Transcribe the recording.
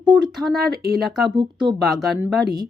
পুর থানার এলাকাভুক্ত বাগানবাড়ি।